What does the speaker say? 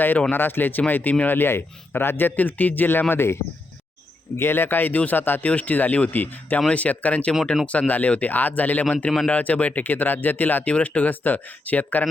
जाहीर होणार असल्याची माहिती मिळाली आहे. राज्यातील 30 जिल्ह्यामध्ये गेल्या काही दिवसात अतिवृष्टी झाली होती. त्यामुळे शेतकऱ्यांचे मोठे नुकसान झाले होते. आज झालेल्या मंत्रिमंडळाच्या बैठकीत राज्यातील अतिवृष्टीग्रस्त शेतकऱ्यांना.